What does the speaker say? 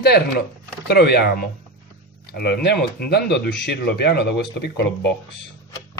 All'interno troviamo, allora andiamo andando ad uscirlo piano da questo piccolo box.